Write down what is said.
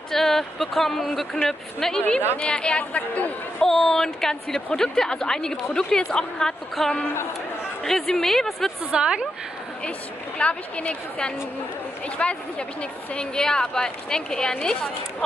Bekommen, geknüpft, ne Ivi? Naja, eher gesagt du. Und ganz viele Produkte, also einige Produkte jetzt auch gerade bekommen. Resümee, was würdest du sagen? Ich glaube, ich gehe nächstes Jahr, ich weiß es nicht, ob ich nächstes Jahr hingehe, aber ich denke eher nicht.